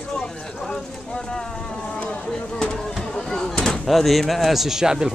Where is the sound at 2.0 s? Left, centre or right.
Left.